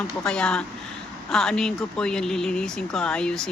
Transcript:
Po kaya aanuhin ko po yun, lilinisin ko, aayusin.